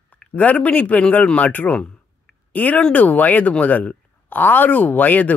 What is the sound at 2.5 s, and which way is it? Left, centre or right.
Speech, left.